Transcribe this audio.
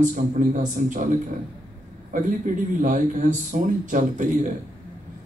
کمپنی دا سنچالک ہے۔ اگلی پیڑھی وی لائق ہے، سوہنی چل پئی ہے۔